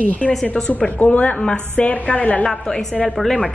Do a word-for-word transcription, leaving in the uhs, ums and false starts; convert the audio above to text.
Y me siento súper cómoda, más cerca de la laptop. Ese era el problema.